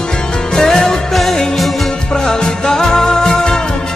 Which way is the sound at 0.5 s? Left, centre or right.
Centre.